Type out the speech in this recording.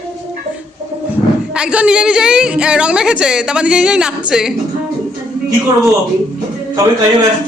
একজন নিজে নিজেই রং মেখেছে, তারপর নিজে নিজেই নাচছে। কি করবো, সবাই কাজে ব্যস্ত।